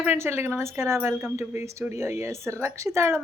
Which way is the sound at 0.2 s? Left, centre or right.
Right.